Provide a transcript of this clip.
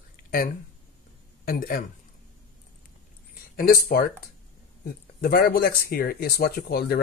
N, and M. In this part, the variable x here is what you call the